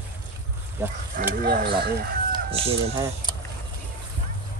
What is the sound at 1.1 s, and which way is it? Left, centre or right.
Speech, right.